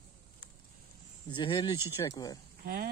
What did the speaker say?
Zehirli çiçek var. He.